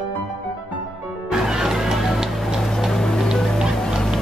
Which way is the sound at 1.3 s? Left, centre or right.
Centre.